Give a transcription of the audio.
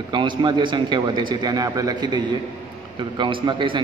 કૌંસમાં જે સંખ્યા વધે છે તેને આપણે લખી દઈએ. તો કૌંસમાં કઈ સંખ્યા?